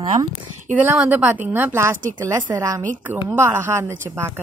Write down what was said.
இதெல்லாம் வந்து பார்த்திங்கன்னா பிளாஸ்டிக்கில் செராமிக், ரொம்ப அழகாக இருந்துச்சு பார்க்க.